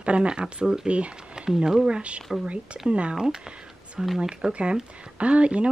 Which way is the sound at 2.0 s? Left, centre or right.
Right.